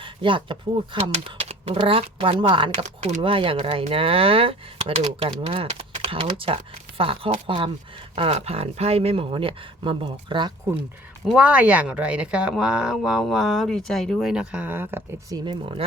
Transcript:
อยากจะพูดคำรักหวานๆกับคุณว่าอย่างไรนะ มาดูกันว่าเขาจะฝากข้อความ ผ่านไพ่แม่หมอเนี่ยมาบอกรักคุณว่าอย่างไรนะคะ ว้าวว้าวว้าวดีใจด้วยนะคะกับ FC แม่หมอนะ